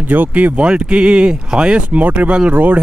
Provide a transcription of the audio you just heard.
जो कि वर्ल्ड की highest motorable road.